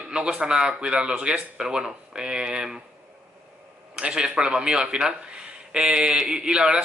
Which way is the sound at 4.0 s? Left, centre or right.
Centre.